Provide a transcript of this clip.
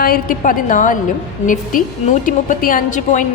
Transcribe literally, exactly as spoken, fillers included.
രണ്ടായിരത്തി പതിനാലിലും നിഫ്റ്റി നൂറ്റി മുപ്പത്തി അഞ്ച് പോയിന്റ്.